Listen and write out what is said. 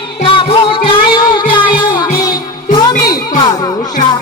তব জয় জয় হে, তুমি করো।